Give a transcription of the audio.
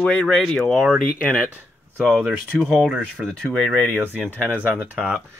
Two-way radio already in it. So there's two holders for the two-way radios, the antennas on the top.